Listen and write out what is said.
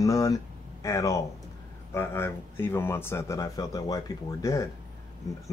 None at all. I even once said that I felt that white people were dead.